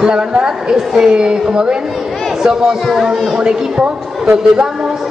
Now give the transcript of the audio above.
La verdad es que, como ven, somos un equipo donde vamos.